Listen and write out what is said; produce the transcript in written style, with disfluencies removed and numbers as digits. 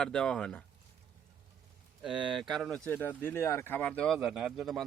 আর দেওয়া হয় না, কারণ হচ্ছে এটা দিলে আর খাবার দেওয়া যায় না, এর জন্য।